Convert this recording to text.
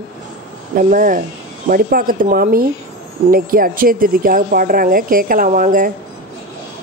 நம்ம மடிப்பாக்கத்து மாமி இன்னைக்கு அட்சய திருதிக்காக பாடுறாங்க, கேட்கலாம் வாங்க.